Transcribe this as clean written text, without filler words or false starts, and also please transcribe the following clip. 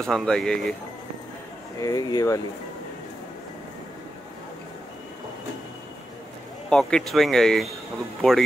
पसंद आई है ये वाली पॉकेट स्विंग है ये, मतलब बड़ी।